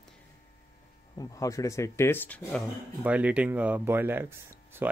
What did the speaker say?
how should I say, taste while eating boiled eggs. So